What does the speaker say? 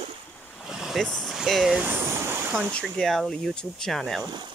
This is Country Girl YouTube channel.